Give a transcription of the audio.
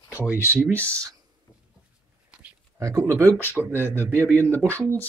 Toy series. A couple of books, got the Baby in the Bushels.